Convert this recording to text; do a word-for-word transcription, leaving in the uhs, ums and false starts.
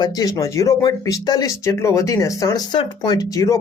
પચીસનો zero point પિસ્તાલીસ જેટલો વધીને સડસઠ પોઈન્ટ ઝીરો.